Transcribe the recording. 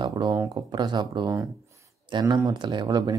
சாப்பிடுவோம், கொப்பரை சாப்பிடுவோம். தென்னை மரத்தில் எவ்வளோ.